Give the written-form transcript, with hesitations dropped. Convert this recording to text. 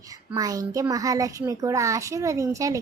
మా ఇంటి మహాలక్ష్మి కూడా ఆశీర్వదించాలి.